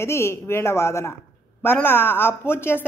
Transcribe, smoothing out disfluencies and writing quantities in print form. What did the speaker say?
వీళ్ళ వాదన. మరలా ఆ పూజ చేసే